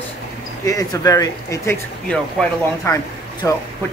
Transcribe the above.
It takes, you know, quite a long time to put.